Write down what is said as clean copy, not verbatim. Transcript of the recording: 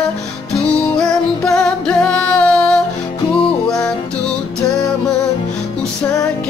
Tuhan padaku waktu tak mengusahkan.